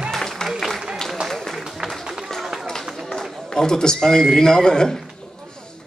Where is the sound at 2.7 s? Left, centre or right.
Centre.